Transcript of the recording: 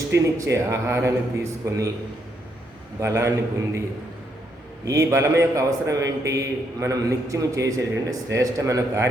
పుష్టినిచ్చే ఆహారాన్ని తీసుకొని బలాన్ని పొంది, ఈ బలం యొక్క అవసరం ఏంటి? మనం నిత్యము చేసేటువంటి శ్రేష్టమైన కార్యం.